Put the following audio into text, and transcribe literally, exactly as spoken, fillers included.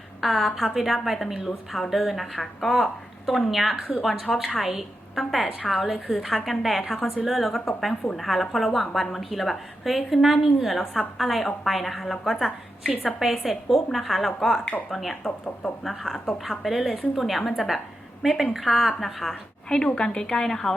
อ่า Puff It Up Vitamin Loose Powder นะคะ ก็ตัวเนี้ยคือออนชอบใช้ตั้งแต่เช้าเลยคือทากันแดดทาคอนซีลเลอร์แล้วก็ตบแป้งฝุ่นนะคะ แล้วพอระหว่างวันบางทีเราแบบเฮ้ยขึ้นหน้ามีเหงื่อแล้วซับอะไรออกไปนะคะเราก็จะฉีดสเปรย์เสร็จปุ๊บนะคะ เราก็ตบตัวเนี้ยตบตบตบนะคะ ตบทับไปได้เลย ซึ่งตัวเนี้ยมันจะแบบไม่เป็นคราบนะคะ ให้ดูกันใกล้ๆนะคะ